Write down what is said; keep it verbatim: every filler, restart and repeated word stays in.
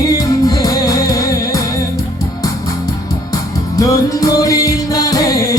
눈물이 나네요.